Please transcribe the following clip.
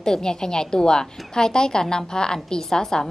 ເຕີບໃຫຍ່ຂະຫຍາຍຕົວ ພາຍໃຕ້ການນຳພາອັນປີຊາສາມ